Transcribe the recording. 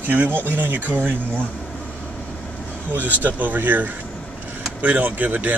Okay, we won't lean on your car anymore. We'll just step over here. We don't give a damn.